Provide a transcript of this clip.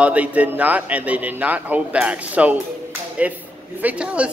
They did not, and they did not hold back. So if Fatalis